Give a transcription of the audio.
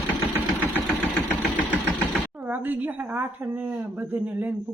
વાગી ગયા છે 8 અને બધીને લઈને.